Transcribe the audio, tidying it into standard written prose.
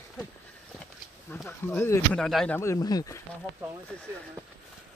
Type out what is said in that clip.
ມື້ອື່ນເພິ່ນເອົາໄດ້ນະ ມື້ອື່ນມື້ ມາຮອບສອງແລ້ວໃສ່ເສື້ອມາ.